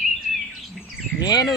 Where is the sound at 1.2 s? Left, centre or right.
Left.